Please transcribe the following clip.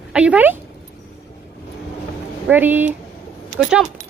Are you ready? Ready? Go jump.